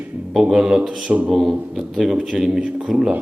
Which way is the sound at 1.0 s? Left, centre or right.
Right.